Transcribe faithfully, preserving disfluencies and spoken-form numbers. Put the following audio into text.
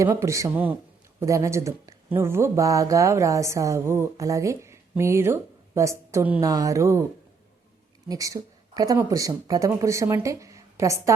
పురుషము. ఉదాహరణ చూద్దాం. నువ్వు బాగా వ్రాసావు. అలాగే మీరు వస్తున్నారు. నెక్స్ట్ ప్రథమ పురుషం. ప్రథమ పురుషం అంటే ప్రస్తా.